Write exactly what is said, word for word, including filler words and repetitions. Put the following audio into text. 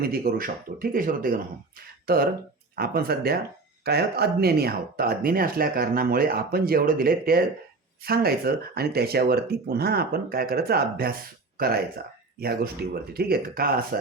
निर्मिती करू शकतो. ठीक आहे श्रोतेगण हो. तर आपण सध्या काय आहोत? अज्ञानी आहोत. तर अज्ञानी असल्या कारणामुळे आपण जेवढं दिले ते सांगायचं आणि त्याच्यावरती पुन्हा आपण काय करायचं? अभ्यास करायचा ह्या गोष्टीवरती. ठीक आहे का? असं.